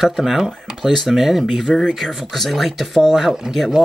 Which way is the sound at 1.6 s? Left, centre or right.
Centre.